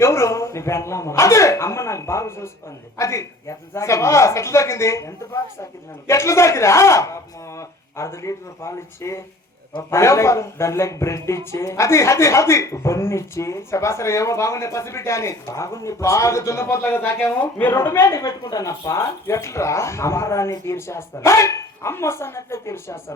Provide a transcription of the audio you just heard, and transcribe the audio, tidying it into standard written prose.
ఎవరు? నీ పెళ్ళామ. అదే. అమ్మ నాకు బాగా చూసుకుంది. అది. ఎట్లా సాకింది? శబాస్, ఎట్లా సాకింది? ఎంత బాగా సాకింది నన్ను. ఎట్లా సాకిరా? పాపం అర్ధ లీటర్ పాలు ఇచ్చి, ఏం పాలు? దాంట్లోకి బ్రెడ్ ఇచ్చి, అది అది అది. బన్ ఇచ్చి. శబాసర ఏమో బాగుండే పసిబిడ్డ అని. బాగుంది. బాగా దున్నపోతులాగా సాకాము. మీరు రెండు మీద పెట్టుకుంటానప్ప. ఎట్లరా? అమ్మరాన్ని తీర్చేస్తాను. హై! అమ్మ వస్తానట్లే తీర్చేస్తాను.